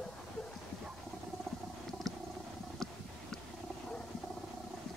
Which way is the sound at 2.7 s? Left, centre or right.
Centre.